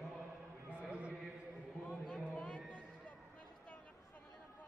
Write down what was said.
О, да, това е този, понеже става някаква, нали, на.